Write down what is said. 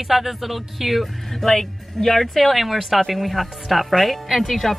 We saw this little cute yard sale and we're stopping. We have to stop, right? Antique shop.